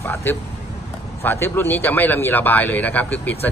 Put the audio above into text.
ฝาทึบรุ่นนี้จะไม่มีระบายเลยนะครับ คือปิดส